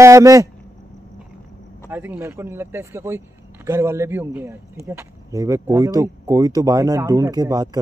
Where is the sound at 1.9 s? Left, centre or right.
Centre.